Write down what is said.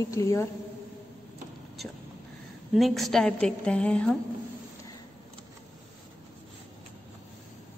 Clear? चलो next type देखते हैं हम।